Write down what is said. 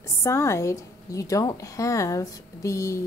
Side, you don't have the